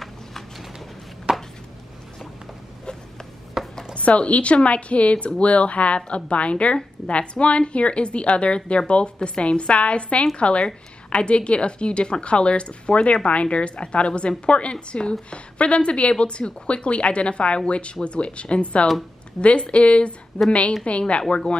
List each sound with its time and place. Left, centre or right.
1.3 s chopping: centre
3.6 s a sound: centre
3.9 s a woman's voice: left